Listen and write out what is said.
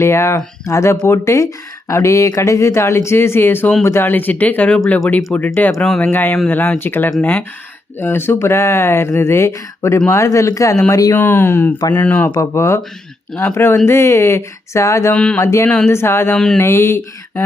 இல்லையா, அதை போட்டு அப்படியே கடுகு தாளித்து சோம்பு தாளிச்சிட்டு கருவேப்பிலை பொடி போட்டுட்டு அப்புறம் வெங்காயம் இதெல்லாம் வச்சு கிளறினேன். சூப்பராக இருந்தது. ஒரு மாறுதலுக்கு அந்த மாதிரியும் பண்ணணும் அப்பப்போ. அப்புறம் வந்து சாதம், மத்தியானம் வந்து சாதம், நெய்.